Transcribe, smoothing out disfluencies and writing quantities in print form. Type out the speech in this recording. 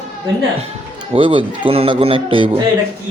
না। হইব, কোনো না কোনো একটা হইব। এটা কি?